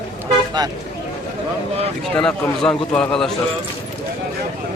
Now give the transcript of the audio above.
İki tane kırmızı angut var arkadaşlar.